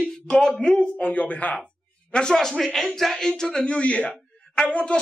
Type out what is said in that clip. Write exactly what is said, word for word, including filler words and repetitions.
God move on your behalf. And so as we enter into the new year, I want us